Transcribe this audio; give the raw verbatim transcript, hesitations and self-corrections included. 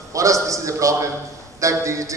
For us, this is a problem that the